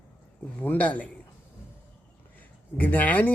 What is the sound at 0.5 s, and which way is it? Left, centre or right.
Speech, left.